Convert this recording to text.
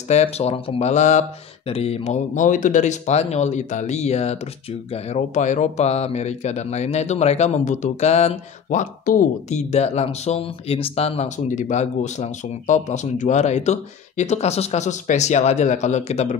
Step seorang pembalap dari mau itu dari Spanyol, Italia, terus juga Eropa, Amerika dan lainnya, itu mereka membutuhkan waktu, tidak langsung instan langsung jadi bagus, langsung top, langsung juara. Itu kasus-kasus spesial aja lah kalau kita.